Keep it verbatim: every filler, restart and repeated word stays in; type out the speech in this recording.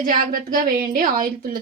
జాగ్రత్తగా వేయండి, ఆయిల్ పుల్ల.